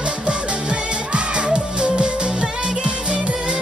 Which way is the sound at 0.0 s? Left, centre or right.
Right.